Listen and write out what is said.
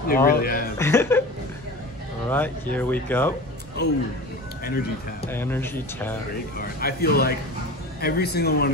They really have. All right, here we go. Oh, Energy Tap. Energy Tap. Great card. I feel like every single one